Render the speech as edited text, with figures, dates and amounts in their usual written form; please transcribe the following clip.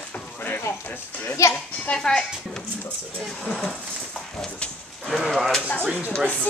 What do you reckon? Yes? Yeah? Yep, go for it. That's okay. I just. That was good.